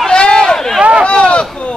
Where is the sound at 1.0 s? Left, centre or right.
Left.